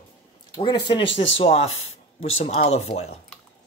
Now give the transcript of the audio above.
We're going to finish this off with some olive oil.